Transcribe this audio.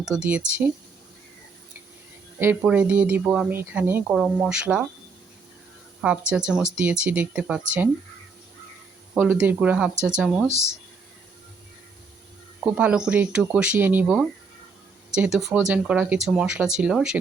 মতো দিয়েছি। এরপরে দিয়ে দিব আমি এখানে গরম মশলা হাফ চা চামচ দিয়েছি, দেখতে পাচ্ছেন। হলুদের গুঁড়া হাফ চা চামচ। খুব ভালো করে একটু কষিয়ে নিব, যেহেতু ফ্রোজেন করা কিছু মশলা ছিল।